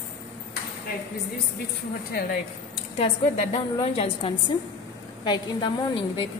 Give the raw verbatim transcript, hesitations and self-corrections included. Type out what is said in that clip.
Like with this beautiful hotel, like it has got the down lounge, as you can see. Like in the morning they